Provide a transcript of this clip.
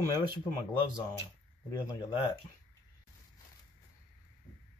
Maybe I should put my gloves on. What do you think of that?